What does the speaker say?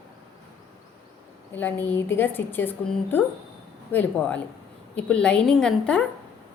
ఇలా నీట్గా స్టిచ్ చేసుకుంటూ వెళ్ళిపోవాలి. ఇప్పుడు లైనింగ్ అంతా.